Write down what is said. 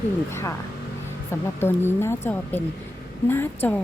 ค่ะสำหรับตัวนี้หน้าจอเป็นหน้าจอ